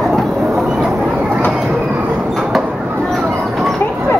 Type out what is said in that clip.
Kæmpe.